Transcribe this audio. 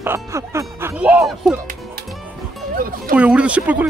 우와! 야, 우리도 10분.